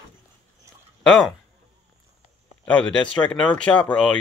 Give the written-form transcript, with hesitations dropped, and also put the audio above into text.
Oh. Oh, the Deathstriker Nerve Chopper. Oh,